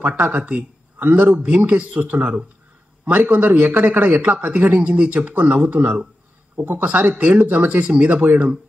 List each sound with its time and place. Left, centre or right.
0.0 s a man's voice: right